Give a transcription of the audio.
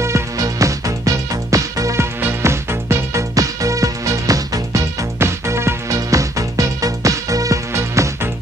(no speech)